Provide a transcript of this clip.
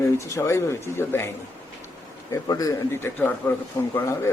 ভেবেছি, সবাই ভেবেছি যে দেয়নি। এরপরে ডিটেক্ট হওয়ার পর ওকে ফোন করা হবে।